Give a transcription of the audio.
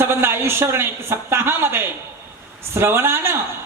संबंध आयुष्यभर एक सप्ताहामध्ये श्रवणानं.